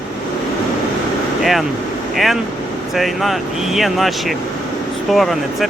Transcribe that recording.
N. N це і є наші сторони. Це